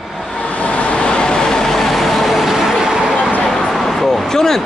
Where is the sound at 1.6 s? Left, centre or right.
Centre.